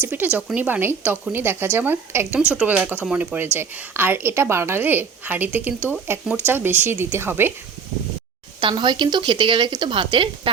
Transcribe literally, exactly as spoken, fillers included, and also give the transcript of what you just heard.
রেসিপিটা যখনই বানাই তখনই দেখা যায় আমার একদম ছোটোবেলার কথা মনে পড়ে যায়। আর এটা বানালে হাঁড়িতে কিন্তু এক মুঠ চাল বেশি দিতে হবে, তা না হয় কিন্তু খেতে গেলে কিন্তু ভাতের।